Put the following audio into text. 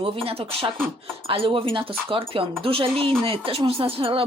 Łowi na to krzaku, ale łowi na to skorpion. Duże liny, też można zrobić.